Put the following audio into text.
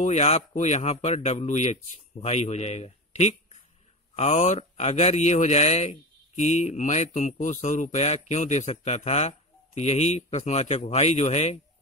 आपको यहाँ पर WH why हो जाएगा, ठीक। और अगर ये हो जाए कि मैं तुमको 100 रुपया क्यों दे सकता था, तो यही प्रश्नवाचक वाई जो है।